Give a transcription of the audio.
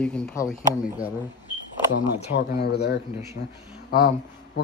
You can probably hear me better, so I'm not talking over the air conditioner. We're